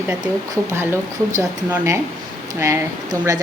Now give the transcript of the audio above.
খুব ভালো, খুব যত্ন নেয়। তোমরা।